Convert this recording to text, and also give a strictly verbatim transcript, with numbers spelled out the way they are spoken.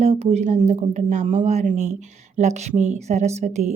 పూజలు అందుకుంటున్న అమ్మవారిని లక్ష్మి, సరస్వతి.